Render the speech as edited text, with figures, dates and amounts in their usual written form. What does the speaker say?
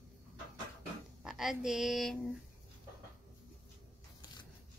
Paa din.